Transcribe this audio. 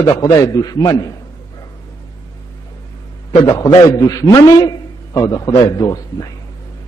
د خدای دشمن یې، ته د خدای دشمن یې او د خدای دوست نه یې.